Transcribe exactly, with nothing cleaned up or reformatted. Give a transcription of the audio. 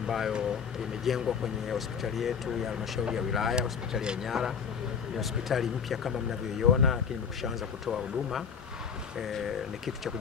Ambayo imejengwa kwenye hospitali yetu ya halmashauri ya wilaya, hospitali ya Inyala. Ni hospitali mpya kama mnavyoiona, lakini imekushaanza kutoa huduma. E, ni kitu cha.